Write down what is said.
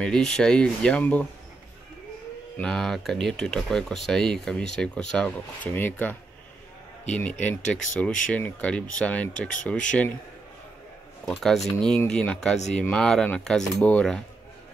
Kamilisha hili jambo na kadi yetu itakuwa iko sahihi kabisa, iko sawa kwa kutumika. Hii ni Ntech Solution. Karibu sana Ntech Solution kwa kazi nyingi na kazi imara na kazi bora.